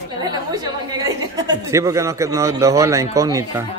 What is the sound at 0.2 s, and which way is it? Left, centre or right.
A woman's voice, centre.